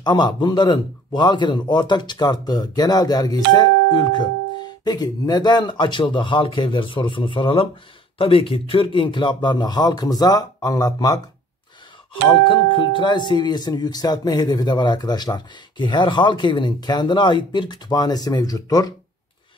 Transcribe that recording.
Ama bunların, bu halk evinin ortak çıkarttığı genel dergi ise Ülkü. Peki neden açıldı halk evleri sorusunu soralım. Tabii ki Türk inkılaplarını halkımıza anlatmak, halkın kültürel seviyesini yükseltme hedefi de var arkadaşlar. Ki her halk evinin kendine ait bir kütüphanesi mevcuttur.